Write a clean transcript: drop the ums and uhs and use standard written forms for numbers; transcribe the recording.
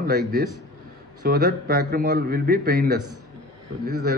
Like this, so that pack removal will be painless. So this is.